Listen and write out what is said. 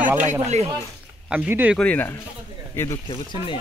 ভালো লাগে না, আমি ভিডিও করি না এই দুঃখে, বুঝছেন নি?